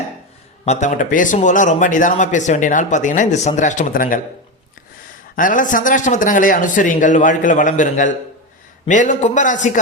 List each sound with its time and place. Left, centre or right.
0.6 s a man's voice: left
5.4 s a man's voice: left